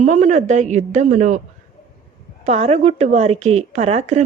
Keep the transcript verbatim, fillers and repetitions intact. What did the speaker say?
గుమ్మమునొద్ద యుద్ధమును పారగొట్టు వారికి పరాక్రమ.